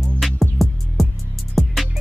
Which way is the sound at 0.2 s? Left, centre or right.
Centre.